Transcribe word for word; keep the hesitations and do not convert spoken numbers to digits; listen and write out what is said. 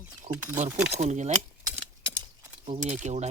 खूप भरपूर खोल गेलाय. बघूया केवढा.